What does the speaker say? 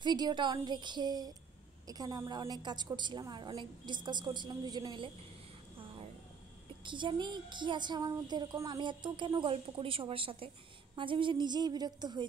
ভিডিওটা অন রেখে এখানে আমরা অনেক কাজ করছিলাম আর অনেক ডিসকাস করছিলাম দুজনে মিলে। আর কি জানি কি আছে আমার মধ্যে এরকম, আমি এত কেন গল্প করি সবার সাথে, মাঝে মাঝে নিজেই বিরক্ত হয়ে।